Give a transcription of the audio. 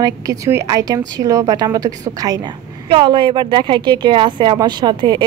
অনেক কিছুই আইটেম ছিল, বাট আমরা তো কিছু খাই না। চলো এবার দেখাই কে কে আছে আমার সাথে।